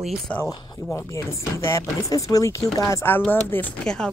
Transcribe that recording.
So you won't be able to see that, but this is really cute, guys. I love this. Look at how